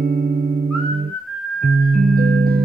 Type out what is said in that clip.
(no speech)